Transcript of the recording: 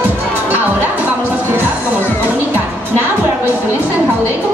Ahora vamos a escuchar cómo se comunican. Now we are going to listen how they